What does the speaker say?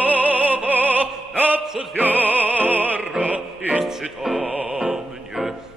Naprzód wiara i przytomnie.